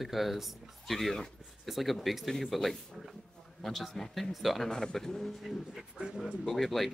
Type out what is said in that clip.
Because studio, it's like a big studio, but like a bunch of small things, so I don't know how to put it. But we have like